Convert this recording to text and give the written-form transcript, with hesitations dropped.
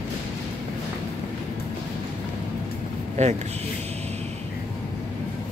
Eggs.